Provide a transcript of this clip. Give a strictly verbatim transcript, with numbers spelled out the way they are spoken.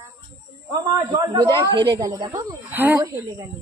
পুরো দেখ হেলে গেল, দেখো। হ্যাঁ। হেলে গেল।